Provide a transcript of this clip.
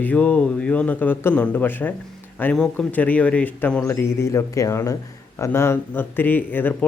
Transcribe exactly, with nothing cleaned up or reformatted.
അയ്യോ അയ്യോ എന്നൊക്കെ വെക്കുന്നുണ്ട്. പക്ഷേ അനുമോക്കും ചെറിയൊരു ഇഷ്ടമുള്ള രീതിയിലൊക്കെയാണ്. എന്നാൽ ഒത്തിരി എതിർപ്പ്.